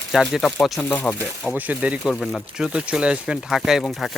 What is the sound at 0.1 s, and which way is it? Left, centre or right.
Speech, centre.